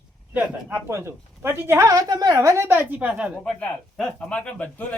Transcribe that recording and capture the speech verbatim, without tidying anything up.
લે તાર, આ પાંચસો પટી જાય. હા, હવે તમે હવે નહીં બાજી પાછા. પોપટલાલ, હા. અમારે તો બધું.